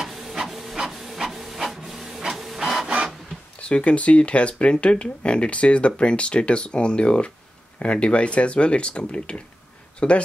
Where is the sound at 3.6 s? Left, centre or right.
Left.